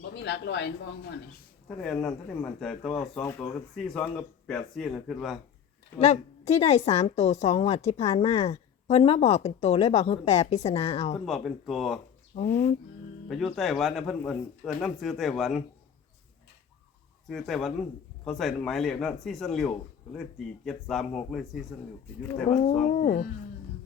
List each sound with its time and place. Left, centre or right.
0.2 s speech: left
1.6 s speech: centre
6.0 s a woman's voice: left
11.3 s speech: centre
12.3 s speech: left
13.2 s speech: centre
17.2 s speech: centre
22.4 s a woman's voice: left